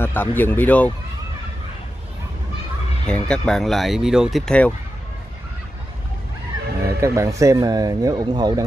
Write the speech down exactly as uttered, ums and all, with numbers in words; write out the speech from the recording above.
Tạm dừng video. Hẹn các bạn lại video tiếp theo. À, các bạn xem nhớ ủng hộ đăng.